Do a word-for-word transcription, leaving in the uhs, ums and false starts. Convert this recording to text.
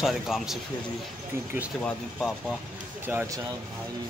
सारे काम से फ्री, क्योंकि उसके बाद में पापा, चाचा, भाई।